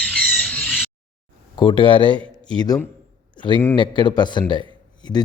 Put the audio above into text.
കൂട്ടുകാരെ, ഇതും ring naked peasant. ഇത്.